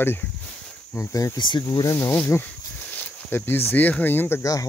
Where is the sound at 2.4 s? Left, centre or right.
Left.